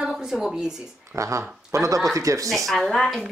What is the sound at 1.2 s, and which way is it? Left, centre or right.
Speech, right.